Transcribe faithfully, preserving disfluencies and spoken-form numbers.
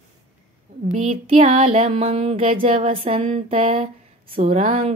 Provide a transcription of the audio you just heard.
भीत्यालमङ्गजवसन्त सुराङ्ग।